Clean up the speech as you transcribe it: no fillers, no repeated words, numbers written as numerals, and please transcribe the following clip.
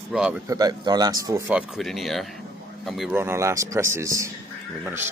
Right, we put back our last 4 or 5 quid in here, and we were on our last presses. We managed to